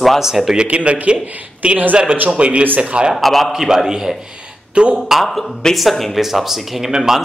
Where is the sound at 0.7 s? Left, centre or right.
Right.